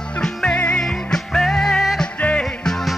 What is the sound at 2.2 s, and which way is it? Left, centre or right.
Music, left.